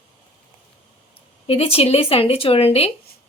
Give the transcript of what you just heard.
ఇది చిల్లీస్ అండి, చూడండి.